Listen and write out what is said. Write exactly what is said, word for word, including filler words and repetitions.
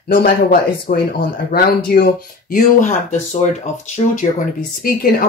No matter what is going on around you, you have the sword of truth. You're going to be speaking up.